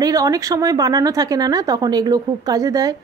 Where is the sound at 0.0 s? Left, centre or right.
Centre.